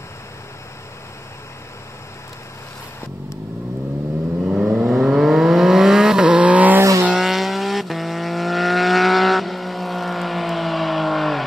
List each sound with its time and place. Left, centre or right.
4.6 s vehicle: centre
6.8 s vehicle: right
7.2 s vehicle: centre